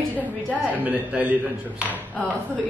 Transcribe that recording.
Every day. 10-minute daily adventure episode. Oh, I thought you